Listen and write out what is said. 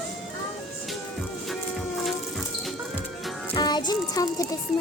Ağacın tam tepesine.